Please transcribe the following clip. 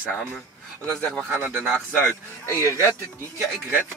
Samen. Als ik zeg, we gaan naar Den Haag-Zuid en je redt het niet, ja, ik red het.